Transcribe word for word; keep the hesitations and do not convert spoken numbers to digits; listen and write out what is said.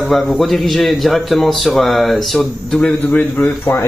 Va vous rediriger directement sur, euh, sur w w w point.